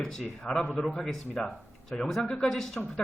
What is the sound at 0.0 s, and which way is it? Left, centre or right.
Speech, centre.